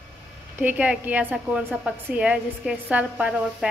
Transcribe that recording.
ठीक है, कि ऐसा कौन सा पक्षी है जिसके सर पर और पैर।